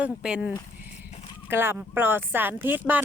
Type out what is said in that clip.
ซึ่งเป็น กล่ำปลอดสารพิษบ้าน